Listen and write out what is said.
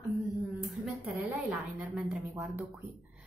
Mettere l'eyeliner mentre mi guardo qui.